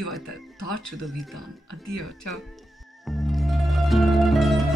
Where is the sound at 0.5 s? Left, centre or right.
Left.